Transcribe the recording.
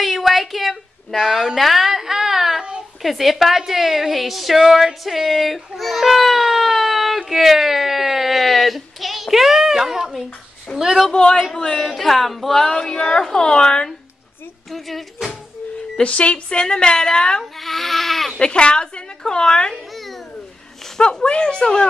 You wake him? No, not I. Because if I do, he's sure to. Oh, good. Good. Y'all help me. Little boy blue, come blow your horn. The sheep's in the meadow. The cow's in the corn. But where's the little